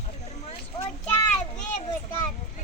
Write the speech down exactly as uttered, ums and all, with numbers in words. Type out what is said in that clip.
Оча вибачати.